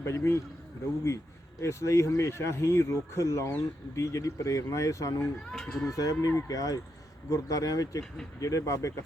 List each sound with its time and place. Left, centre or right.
0.0 s speech: left
1.6 s speech: left
5.5 s speech: centre
5.8 s speech: left